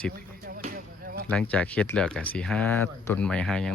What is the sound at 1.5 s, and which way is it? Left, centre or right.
Speech, centre.